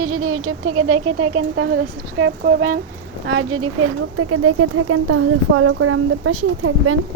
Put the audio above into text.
যদি ইউটিউব থেকে দেখে থাকেন তাহলে সাবস্ক্রাইব করবেন, আর যদি ফেসবুক থেকে দেখে থাকেন তাহলে ফলো করে আমাদের পাশেই থাকবেন।